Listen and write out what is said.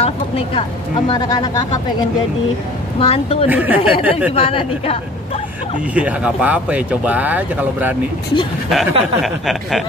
Salfok nih Kak, sama anak-anak kakak pengen jadi mantu nih kayaknya, gimana nih Kak? Iya, nggak apa-apa ya, coba aja kalau berani.